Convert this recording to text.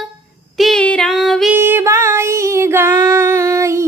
तेरावी बाई गाई.